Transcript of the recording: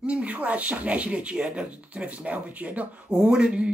ما يمكنش واحد الشخص اللي عايش هادشي هذا تنافس معاهم في هادشي هذا، وهو.